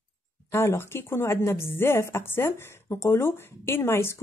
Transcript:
Alors كي يكونوا عندنا بزاف أقسام نقولوا in my school.